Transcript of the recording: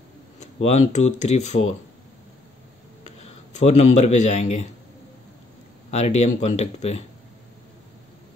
1 2 3 4, 4 number पे जाएंगे RDM contact पे।